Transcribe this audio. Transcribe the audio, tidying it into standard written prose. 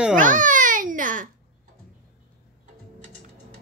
Run!